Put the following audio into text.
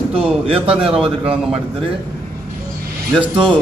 ಎಷ್ಟು ಏತ ನೀರಾವರಿಗಳನ್ನು ಮಾಡಿದ್ದೀರಿ, ಎಷ್ಟು?